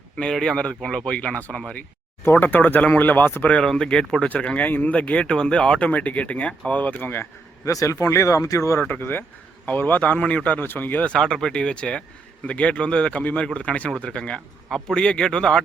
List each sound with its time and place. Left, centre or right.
0.2 s speech: centre
2.2 s speech: left
7.6 s speech: left
8.9 s speech: left